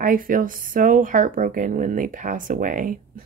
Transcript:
I feel so heartbroken when they pass away.